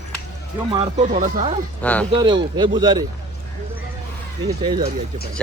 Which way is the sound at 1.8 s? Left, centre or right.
Centre.